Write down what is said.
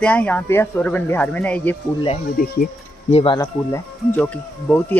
हैं यहाँ पे है सोरवन बिहार में ना ये पुल है, ये देखिए ये वाला पुल है जो कि बहुत ही।